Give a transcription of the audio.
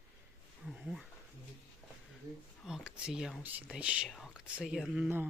Ого. Акція, ось іде ще акція на.